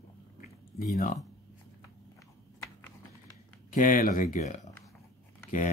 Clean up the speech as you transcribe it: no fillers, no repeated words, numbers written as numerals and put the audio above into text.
Lina. Quelle rigueur.